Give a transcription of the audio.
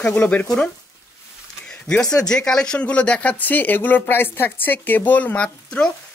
বের করুন। ভিউয়ার্সরা, যে কালেকশনগুলো দেখাচ্ছি এগুলোর প্রাইস থাকছে কেবলমাত্র